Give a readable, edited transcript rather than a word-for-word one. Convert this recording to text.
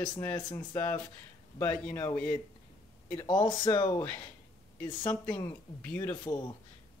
And stuff, but it also is something beautiful